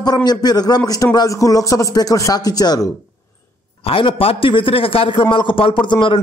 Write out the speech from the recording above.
MP రఘురామకృష్ణంరాజుకు Lok Sabha speaker shock ఇచ్చారు. ఆయన party వ్యతిరేక కార్యక్రమాలకు పాల్పడుతున్నారంటూ.